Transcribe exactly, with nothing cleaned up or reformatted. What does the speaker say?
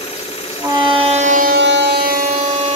(no speech)